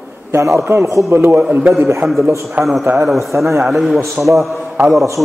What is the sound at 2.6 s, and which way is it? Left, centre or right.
Speech, right.